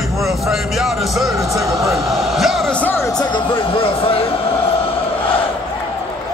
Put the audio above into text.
World Fame. Y'all deserve to take a break. Y'all deserve to take a break, World Fame.